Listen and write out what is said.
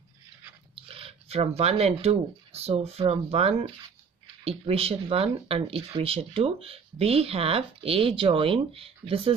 From 1 and 2. So from 1, equation 1 and equation 2, we have A join, this is